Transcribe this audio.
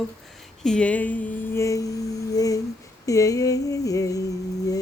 Yeah.